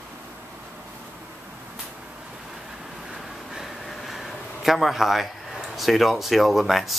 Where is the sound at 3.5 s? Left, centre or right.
Centre.